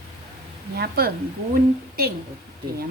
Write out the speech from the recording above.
Ni apa? Gunting. Okey, yang